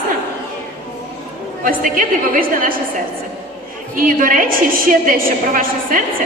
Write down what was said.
Ось таке дивовижне наше серце. І, до речі, ще дещо про ваше серце.